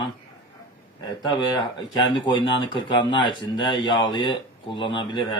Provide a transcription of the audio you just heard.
Tabii kendi koyunlarını kırkanlar için de yağlıyı kullanabilir.